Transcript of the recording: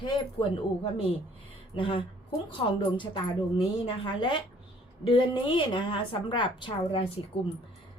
ทพกวนอูก็มี นะคะคุ้มครองดวงชะตาดวงนี้นะคะ และ เดือนนี้นะคะสำหรับชาวราศีกุม